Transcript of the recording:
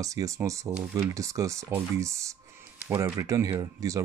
CS notes. So we'll discuss all these, what I've written here. These are